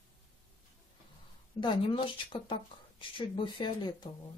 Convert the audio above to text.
Да, немножечко так, чуть-чуть бы фиолетового.